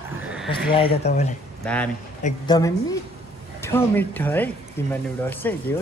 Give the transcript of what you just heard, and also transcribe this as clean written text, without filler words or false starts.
कस्तो लाग्यो त तपाईँलाई? दामी, एकदमै मिठो मिठो है किमा नुडल्स चाहिँ। के हो।